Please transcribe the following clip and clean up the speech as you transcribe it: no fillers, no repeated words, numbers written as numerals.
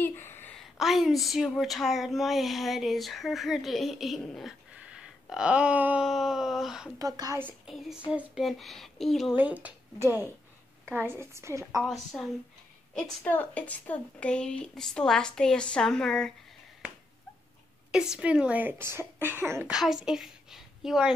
I am super tired. My head is hurting. Oh, but guys, this has been a lit day. Guys, it's been awesome. It's the last day of summer. It's been lit. And guys, if you are